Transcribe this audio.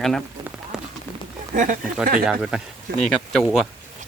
กันครับ มันก็จะยาวเกินไป นี่ครับจัว